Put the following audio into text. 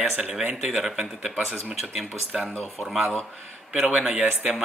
Vayas al evento y de repente te pases mucho tiempo estando formado. Pero bueno, ya es tema.